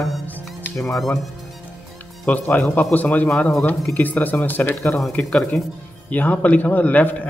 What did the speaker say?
Same R1। दोस्तों I hope आपको समझ में आ रहा होगा कि किस तरह से मैं सेलेक्ट कर रहा हूँ क्लिक करके। यहाँ पर लिखा हुआ है लेफ्ट।